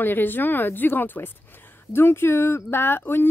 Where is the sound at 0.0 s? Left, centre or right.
Left.